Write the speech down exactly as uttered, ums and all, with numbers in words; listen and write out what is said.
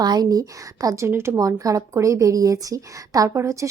পাইনি, তার জন্য একটু মন খারাপ করেই বেরিয়েছি। তারপর হচ্ছে।